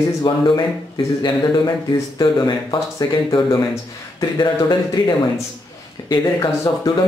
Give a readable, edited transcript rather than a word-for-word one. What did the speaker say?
This is one domain, this is another domain, this is third domain. First, second, third domains. There are totally three domains. Either it consists of two domains.